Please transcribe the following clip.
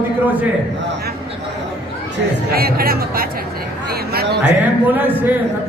દીકરો છે. છે. અહીંયા ખડામાં પાછળ છે, અહીંયા માથે. આ એમ બોલે છે.